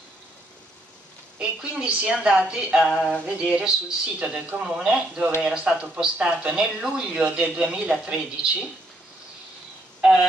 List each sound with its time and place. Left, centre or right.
1.4 s a woman's voice: centre